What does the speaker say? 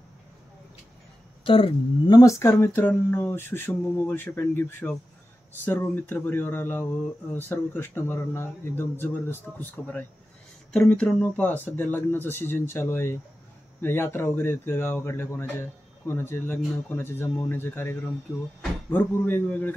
तर नमस्कार मित्रांनो, Shivshambhu mobile shop and gift shop सर्व मित्रपरिवाराला व सर्व कस्टमरांना एकदम जबरदस्त खुशखबर आहे. तर मित्रांनो पहा, सध्या लग्नाचा सीजन चालू आहे. यात्रा वगैरे आहेत गावाकडल्या, कोणाचे कोणाचे लग्न, कोणाचे जमवण्याचे कार्यक्रम किंवा भरपूर वेगवेगळे.